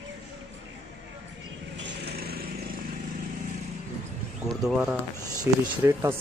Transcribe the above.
Gurdwara Shri Chheharta.